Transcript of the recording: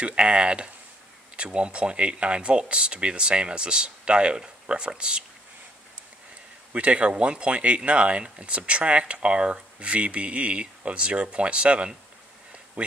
To add to 1.89 volts to be the same as this diode reference. We take our 1.89 and subtract our VBE of 0.7. We